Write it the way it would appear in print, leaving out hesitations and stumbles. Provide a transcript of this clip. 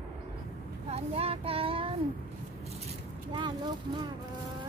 ถอนหญ้ากัน หญ้ารกมากเล